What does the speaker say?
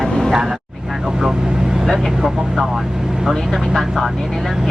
จินดาและมีการอบรมเรื่องเห็ดครบวงจรตรงนี้จะมีการสอนเน้นในเรื่อง